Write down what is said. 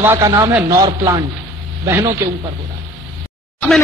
दवा का नाम है नॉरप्लांट, बहनों के ऊपर हो रहा है।